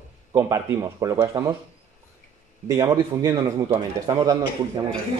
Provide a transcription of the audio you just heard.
Compartimos, con lo cual estamos, digamos, difundiéndonos mutuamente, estamos dándonos publicidad mutuamente.